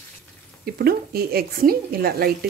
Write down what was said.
ఇప్పుడు ఈ ఎగ్స్ని ఇలా లైట్గా